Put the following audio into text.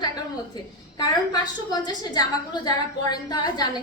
টাকার মধ্যে। কারণ 550-এর জামাগুলো যারা পরেন তারা জানেন।